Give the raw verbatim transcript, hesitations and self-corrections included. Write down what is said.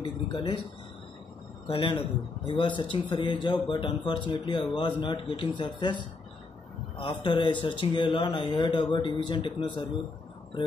Degree College, Kalyanadurg. I was searching for a job, but unfortunately I was not getting success. After I searching alone, I heard about Evision Techno Service.